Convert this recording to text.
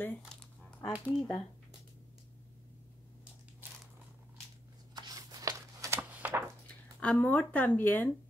A vida. Amor también.